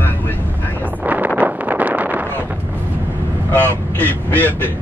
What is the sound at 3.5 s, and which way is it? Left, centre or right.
Speech, left.